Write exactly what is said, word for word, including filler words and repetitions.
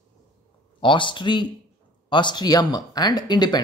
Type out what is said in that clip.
Austri Austrium and independent.